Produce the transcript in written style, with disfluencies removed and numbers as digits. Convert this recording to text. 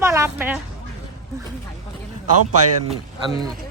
มารับไหม เอาไปอัน